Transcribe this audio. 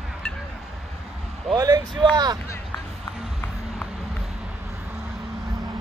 Bowling Shiva.